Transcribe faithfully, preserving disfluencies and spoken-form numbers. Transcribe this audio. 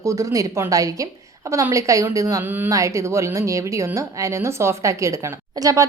കുതിർന്നിരിപ്പുണ്ടായിരിക്കും. അപ്പോൾ നമ്മൾ ഈ കൈ കൊണ്ട് ഇത് നന്നായിട്ട് ഇതുപോലെ ഒന്ന് ഞെവിടി ഒന്ന് അതിനൊന്ന് സോഫ്റ്റാക്കി എടുക്കണം. ചപ്പാത്തി.